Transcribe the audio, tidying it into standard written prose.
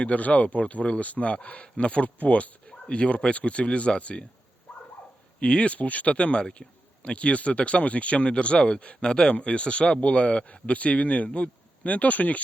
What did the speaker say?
Держави перетворились на фортпост європейської цивілізації. І Сполучені Штати Америки, які так само з нікчемної держави. Нагадаю, США була до цієї війни, ну, не то, що.